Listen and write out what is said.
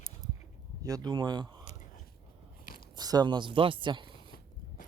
Я думаю, все в нас вдасться.